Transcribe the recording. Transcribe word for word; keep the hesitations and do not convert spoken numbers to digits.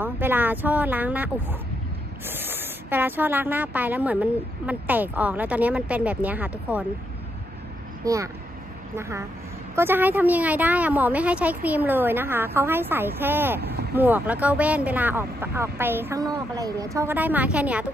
เวลาช่อล้างหน้าโอ้ เวลาช่อล้างหน้าไปแล้วเหมือนมันมันแตกออกแล้วตอนนี้มันเป็นแบบนี้ค่ะทุกคน เนี่ย นะคะก็จะให้ทำยังไงได้อะหมอไม่ให้ใช้ครีมเลยนะคะเขาให้ใส่แค่หมวกแล้วก็แว่นเวลาออกออกไปข้างนอกอะไรอย่างเงี้ยช่อก็ได้มาแค่เนี้ยทุก